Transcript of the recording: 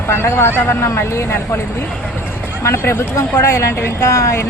పండగ వాతావరణం మళ్ళీ నెలకొలింది. మన ప్రభుత్వం కూడా ఇలాంటివి ఇంకా ఎన్నో.